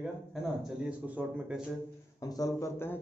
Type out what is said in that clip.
है ना। चलिए इसको शॉर्ट में कैसे हम सॉल्व करते हैं।